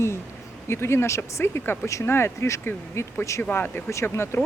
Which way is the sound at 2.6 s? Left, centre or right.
Left.